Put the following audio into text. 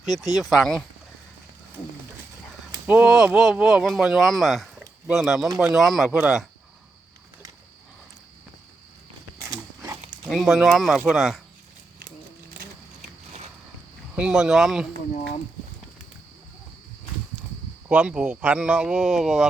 พิธีฝัง โว้ โว้ โว้ มันบ่ยอมอ่ะ เบิ่งน่ะ มันบ่ยอมอ่ะ พุ้นน่ะ มันบ่ยอมอ่ะ พุ้นน่ะ มันบ่ยอม มันบ่ยอม ความผูกพันเนาะ โอ้ บ่ว่า